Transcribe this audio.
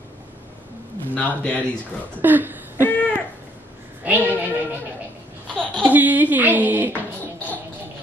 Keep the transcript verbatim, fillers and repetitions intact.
Not daddy's girl today. Hee hee.